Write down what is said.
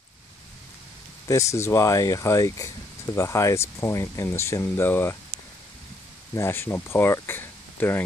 This is why you hike to the highest point in the Shenandoah National Park during